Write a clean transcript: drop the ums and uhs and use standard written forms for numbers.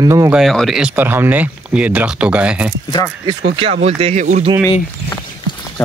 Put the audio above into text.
गंदम उगाए और इस पर हमने ये दरख्त उगाए हैं। दरख्त इसको क्या बोलते हैं उर्दू में?